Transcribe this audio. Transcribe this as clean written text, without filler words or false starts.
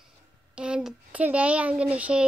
And today I'm going to show